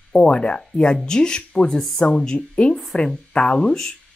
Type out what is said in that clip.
Ora, e a disposição de enfrentá-los.